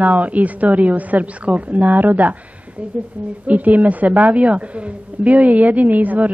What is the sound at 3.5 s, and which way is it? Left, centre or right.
Speech, right.